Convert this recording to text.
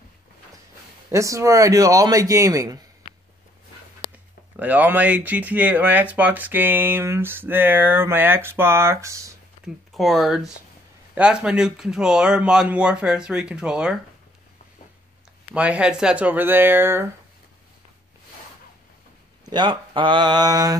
This is where I do all my gaming. Like all my GTA, my Xbox games there, my Xbox cords. That's my new controller, Modern Warfare 3 controller. My headset's over there. Yeah.